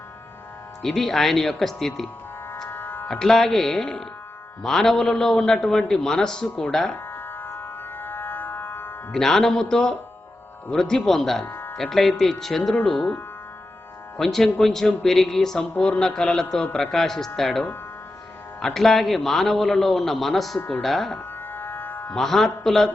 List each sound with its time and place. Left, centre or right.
0.8 s a man's voice: centre
2.6 s music: left
3.1 s a man's voice: centre
6.9 s music: left
7.9 s a sound: left
9.1 s speech: centre
11.4 s a sound: left
11.8 s a man's voice: centre
12.7 s speech: left
14.2 s a man's voice: centre
20.6 s speech: left
20.8 s a man's voice: centre
21.5 s music: left
22.1 s a man's voice: centre